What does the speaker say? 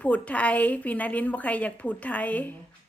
พูดไทย พี่นรินทร์บ่ใคร่อยากพูดไทย